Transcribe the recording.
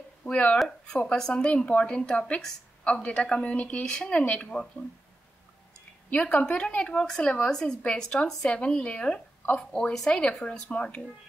We are focused on the important topics of data communication and networking. Your computer network syllabus is based on 7 layers of OSI reference model.